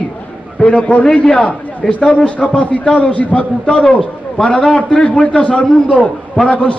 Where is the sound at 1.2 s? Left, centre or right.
Left.